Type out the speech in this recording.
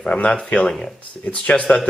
I'm not feeling it. It's just that